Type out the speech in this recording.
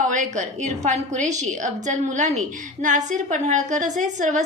पावळेकर, इरफान कुरेशी, अफजल मुलानी, नासिर पन्हाळकर तसेच सर्व.